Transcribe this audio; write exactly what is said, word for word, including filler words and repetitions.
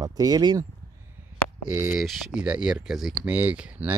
A télin, és ide érkezik még.